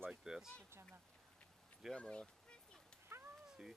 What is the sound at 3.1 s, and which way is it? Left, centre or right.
Cat, right.